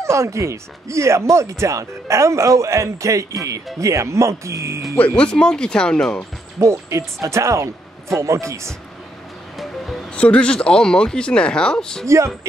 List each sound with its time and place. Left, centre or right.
0.0 s speech: right
4.9 s speech: centre
6.6 s speech: right
10.1 s speech: centre